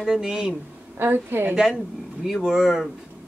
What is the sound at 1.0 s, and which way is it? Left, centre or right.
Speech, right.